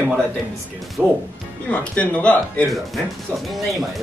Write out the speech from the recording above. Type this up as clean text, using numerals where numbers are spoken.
もらいたいんですけど、今着てんのが L だろうね。そう、みんな今 L。